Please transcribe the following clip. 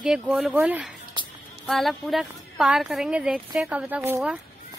ये गोल गोल वाला पूरा पार करेंगे, देखते हैं कब तक होगा।